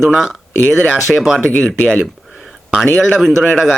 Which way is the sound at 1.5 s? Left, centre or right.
Centre.